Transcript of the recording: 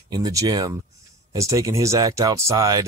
in the gym has taken his act outside.